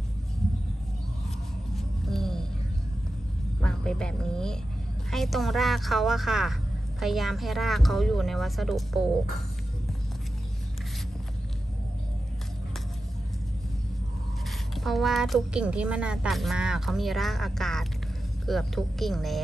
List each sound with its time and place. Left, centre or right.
2.0 s music: centre
3.6 s speech: centre
14.8 s speech: centre